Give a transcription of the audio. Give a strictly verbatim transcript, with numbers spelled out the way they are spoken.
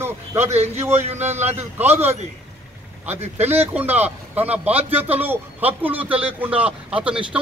లేకపోతే NGO union లాంటిది కాదు అది. అది తెలియకుండా, తన బాధ్యతలు హక్కులు తెలియకుండా అతని ఇష్టం.